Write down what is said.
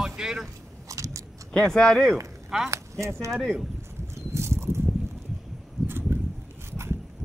Gator? Can't say I do. Huh? Can't say I do.